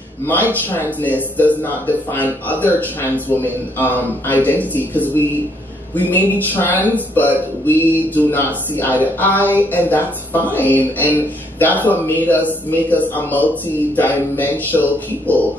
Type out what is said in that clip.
My transness does not define other trans women identity, because we may be trans, but we do not see eye to eye, and that's fine. And that's what made us make us a multi-dimensional people.